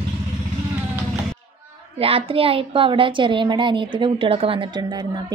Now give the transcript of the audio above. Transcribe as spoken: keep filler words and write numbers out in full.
രാത്രിയായപ്പോൾ അവിടെ ചെറിയമ്മയുടെ അനിയത്തിയുടെ കുട്ടികളൊക്കെ വന്നിട്ടുണ്ടായിരുന്നു. അപ്പോൾ.